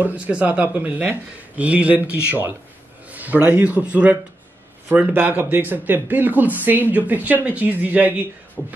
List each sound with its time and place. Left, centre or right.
0.0 s speech: centre